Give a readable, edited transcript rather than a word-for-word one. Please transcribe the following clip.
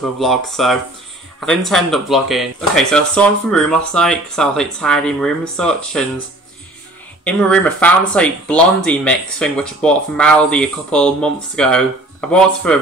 To a vlog, so I didn't end up vlogging. Okay, so I saw him from my room last night because I was like tidying my room and such, and in my room I found this like Blondie mix thing which I bought from Aldi a couple months ago. I bought it for a